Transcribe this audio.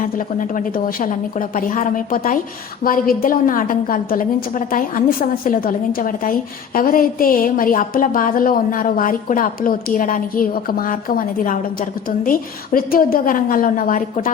విద్యార్థులకు ఉన్నటువంటి దోషాలన్నీ కూడా పరిహారం అయిపోతాయి. వారి విద్యలో ఉన్న ఆటంకాలు తొలగించబడతాయి. అన్ని సమస్యలు తొలగించబడతాయి. ఎవరైతే మరి అప్పుల బాధలో ఉన్నారో వారికి కూడా అప్పులు తీరడానికి ఒక మార్గం అనేది రావడం జరుగుతుంది. వృత్తి ఉద్యోగ రంగాల్లో ఉన్న వారికి కూడా.